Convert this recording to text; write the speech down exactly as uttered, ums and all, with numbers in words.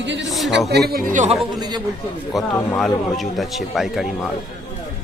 শহর পুরুলিয়াতে। কত মাল মজুত আছে, পাইকারি মাল।